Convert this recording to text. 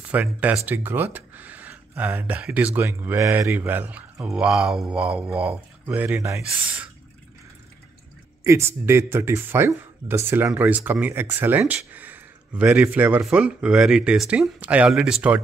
Fantastic growth, and it is going very well. Wow, wow, wow, very nice. It's day 35. The cilantro is coming excellent, very flavorful, very tasty. I already started.